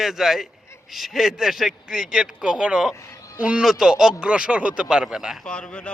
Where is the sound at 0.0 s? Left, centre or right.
Centre.